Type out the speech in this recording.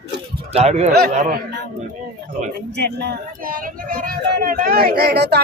അഞ്ചെണ്ണ.